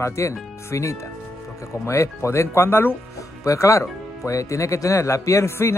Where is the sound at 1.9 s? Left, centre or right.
Left.